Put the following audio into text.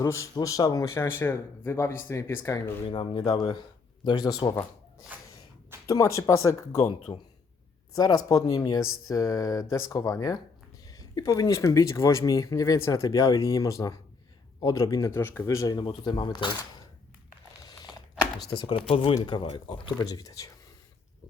Dłuższa, bo musiałem się wybawić z tymi pieskami, bo by nam nie dały dojść do słowa. Tu macie pasek gontu. Zaraz pod nim jest deskowanie. I powinniśmy bić gwoźdźmi mniej więcej na tej białej linii, można odrobinę troszkę wyżej, no bo tutaj mamy te... To jest akurat podwójny kawałek. O, tu będzie widać.